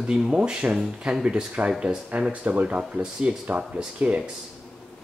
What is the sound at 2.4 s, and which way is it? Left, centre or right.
Speech, right.